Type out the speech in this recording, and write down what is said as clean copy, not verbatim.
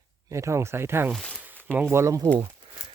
แม่ท่องใสทางหนองบัวลำพู